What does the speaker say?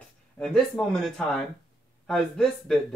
And this moment in time has this bit.